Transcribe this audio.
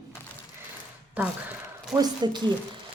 Так, ось такі.